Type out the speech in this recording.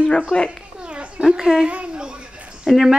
Real quick? Yeah. Okay. And your